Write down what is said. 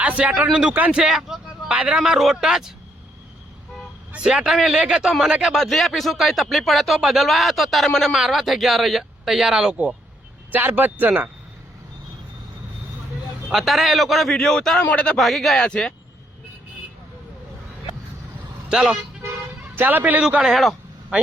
આ શેટરની દુકાન છે પાદરામાં, રોડ જ. શેટર મેં લે ગયો તો મને કે બદલી આપીશું, કઈ તકલીફ પડે તો બદલવા આવ્યો તો અત્યારે મને મારવા થઈ ગયા તૈયાર આ લોકો, ચાર પાંચ જણા. અત્યારે એ લોકોનો વિડીયો ઉતારવા મોડે તો ભાગી ગયા છે. ચાલો ચાલો, પેલી દુકાને હેડો.